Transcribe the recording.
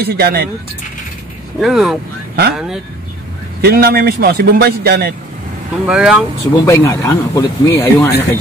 Si Janet. No. Ha? Janet. Sino namimiss mo? Si Bombay, si Janet? Bombay lang. Si Bombay nga lang, ang kulit mi. Ayaw nga niya kay.